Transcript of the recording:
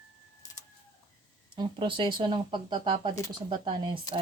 Ang proseso ng pagtatapa dito sa Batanes.